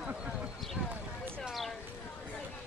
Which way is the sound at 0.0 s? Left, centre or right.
Centre.